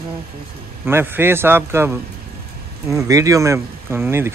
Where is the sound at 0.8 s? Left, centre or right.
Centre.